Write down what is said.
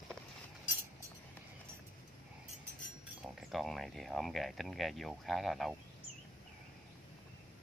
Còn cái con này thì hổm gài tính ra vô khá là lâu.